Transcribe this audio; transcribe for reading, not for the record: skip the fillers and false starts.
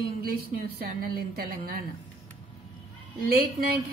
English news channel in Telangana. Late night.